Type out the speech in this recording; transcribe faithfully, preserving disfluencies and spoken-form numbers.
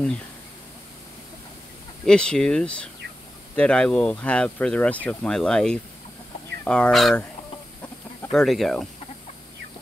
Issues that I will have for the rest of my life are vertigo.